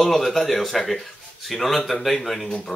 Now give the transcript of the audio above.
Los detalles, o sea que si no lo entendéis no hay ningún problema.